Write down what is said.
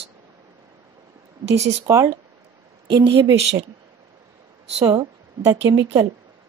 This is called inhibition. So the chemical